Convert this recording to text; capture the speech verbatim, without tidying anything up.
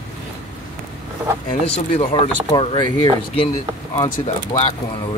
And this will be the hardest part right here, is getting it onto that black one over